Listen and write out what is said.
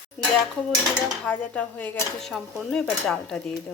দেখো বন্ধুরা, ভাজাটা হয়ে গেছে সম্পূর্ণ। এবার ডালটা দিয়ে দেবো।